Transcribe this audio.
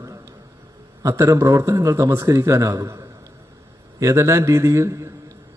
അത്തരം പ്രവർത്തനങ്ങൾ തമസ്കരിക്കാനാകും? ഏതെല്ലാം രീതിയിൽ?